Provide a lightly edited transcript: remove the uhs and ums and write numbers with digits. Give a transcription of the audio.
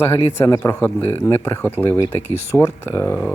Взагалі це неприхотливий такий сорт.